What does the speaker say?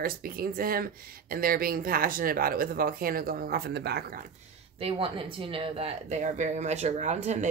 Are speaking to him, and they're being passionate about it with a volcano going off in the background. They want him to know that they are very much around him. They